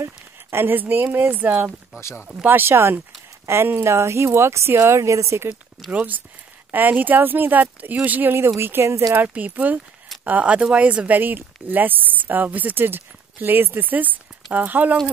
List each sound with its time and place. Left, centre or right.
0.0 s a sound: right
1.1 s speech: right
2.0 s speech: left
2.4 s speech: right
5.9 s speech: right